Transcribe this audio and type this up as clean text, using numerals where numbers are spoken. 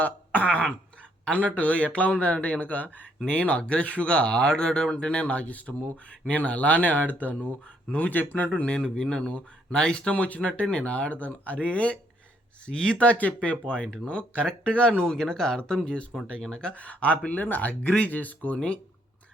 అన్నట్టు ఎట్లా ఉంది అంటే కనుక, నేను అగ్రెసివ్గా ఆడడం అంటేనే నాకు ఇష్టము, నేను అలానే ఆడతాను, నువ్వు చెప్పినట్టు నేను వినను, నా ఇష్టం వచ్చినట్టే నేను ఆడతాను. అరే, సీత చెప్పే పాయింట్ను కరెక్ట్గా నువ్వు గనక అర్థం చేసుకుంటే గనక ఆ పిల్లని అగ్రీ చేసుకొని.